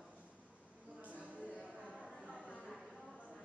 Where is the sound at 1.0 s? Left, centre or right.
Right.